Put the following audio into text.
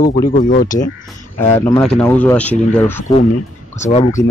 Kuliko vyote, ndio maana kinauzwa shilingi 10,000 kwa sababu kina.